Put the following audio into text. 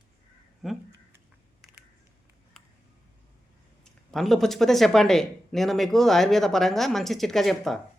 పండ్లు పుచ్చిపోతే చెప్పండి, నేను మీకు ఆయుర్వేద పరంగా మంచి చిట్కా చెప్తా.